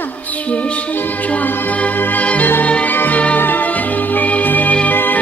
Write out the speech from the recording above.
学生装。